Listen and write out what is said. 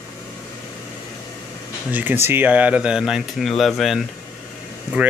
As you can see, I added the 1911 grip.